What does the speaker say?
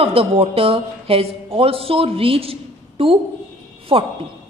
Of the water has also reached to 40.